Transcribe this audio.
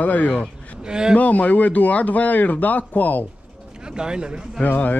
Olha aí, ó. É. Não, mas o Eduardo vai herdar qual? A Dyna, né? Ah,